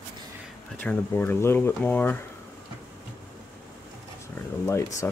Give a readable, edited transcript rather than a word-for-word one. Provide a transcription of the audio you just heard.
I turn the board a little bit more. Sorry, the light sucks.